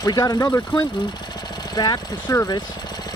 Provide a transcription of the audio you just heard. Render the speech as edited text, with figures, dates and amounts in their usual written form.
We got another Clinton back to service.